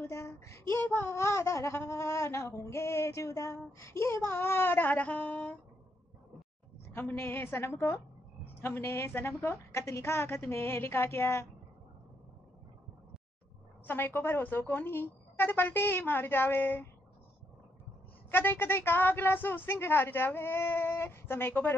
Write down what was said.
ये वादा रहा, ना होंगे जुदा, ये वादा रहा। हमने सनम को, हमने सनम को खत लिखा, खत में लिखा क्या? समय को भरोसो कोनी, कद पलटी मार जावे। कदई कदई कागला सु सिंह हार जावे। समय को भरोसो।